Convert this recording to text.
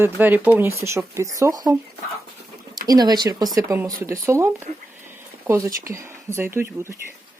Двері повністю, щоб підсохло. І на вечір посипемо сюди соломки. Козочки зайдуть, будуть.